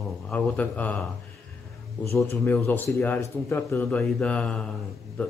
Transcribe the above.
Os outros meus auxiliares estão tratando aí.